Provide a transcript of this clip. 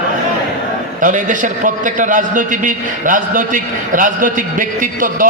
তাহলে এদেশের প্রত্যেকটা রাজনীতিবিদ, রাজনৈতিক ব্যক্তিত্ব, দল।